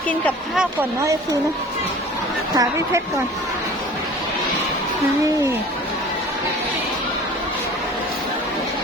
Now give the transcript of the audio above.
กินกับข้าวก่อนเนาะ FC เนาะ หาพี่เพชรก่อน นี่